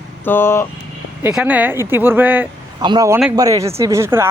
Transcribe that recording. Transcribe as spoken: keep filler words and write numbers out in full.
তো এখানে ইতিপূর্বে আমরা অনেকবার এসেছি, বিশেষ করে।